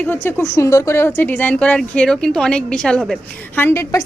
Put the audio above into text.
হচ্ছে খুব সুন্দর করে হচ্ছে ডিজাইন করার, ঘেরও কিন্তু অনেক বিশাল হবে। 100%